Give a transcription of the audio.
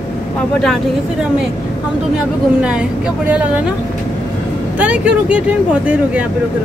पापा डांटेंगे फिर हमें, हम दोनों यहाँ पे घूमना है। क्या बढ़िया लगा ना। तने क्यों रुकी ट्रेन? बहुत देर हो गई यहाँ पे रुके।